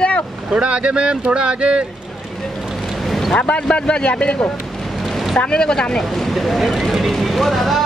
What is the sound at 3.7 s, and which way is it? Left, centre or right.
Speech, left.